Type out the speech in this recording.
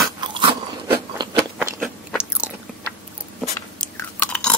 (no speech)